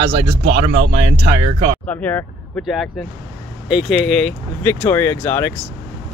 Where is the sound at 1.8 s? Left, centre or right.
Centre.